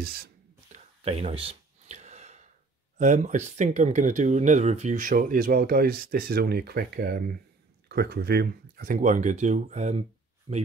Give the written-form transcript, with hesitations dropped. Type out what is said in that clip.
Very nice. I think I'm going to do another review shortly as well, guys. This is only a quick review. I think what I'm going to do, maybe.